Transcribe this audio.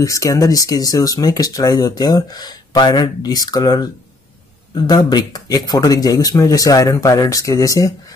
इसके अंदर, जिसके जैसे उसमें क्रिस्टलाइज होते हैं और pyrite discolour the brick. एक फोटो दिख जाएगी उसमें, जैसे आयरन पायराइट्स के जैसे।